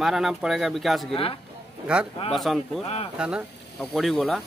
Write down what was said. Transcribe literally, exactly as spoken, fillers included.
हमारा नाम पड़ेगा विकास गिरी। घर? बसंतपुर, थाना और कोड़ी गोला।